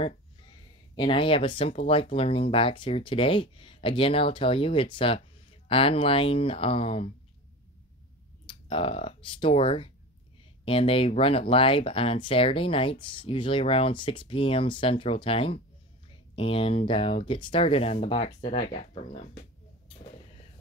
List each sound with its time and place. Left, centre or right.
0.9 s speech: left
8.5 s speech: left